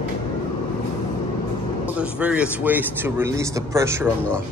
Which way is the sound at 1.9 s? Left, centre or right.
Centre.